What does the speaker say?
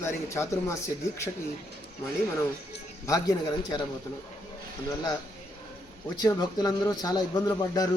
తారీఖు చాతుర్మాస్య దీక్షకి మళ్ళీ మనం భాగ్యనగరం చేరబోతున్నాం. అందువల్ల వచ్చిన భక్తులందరూ చాలా ఇబ్బందులు పడ్డారు.